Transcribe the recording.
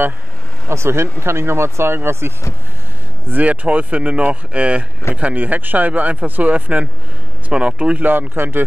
Achso, hinten kann ich nochmal zeigen, was ich sehr toll finde noch. Man kann die Heckscheibe einfach so öffnen, dass man auch durchladen könnte.